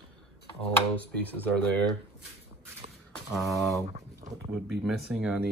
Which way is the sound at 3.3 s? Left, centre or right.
Centre.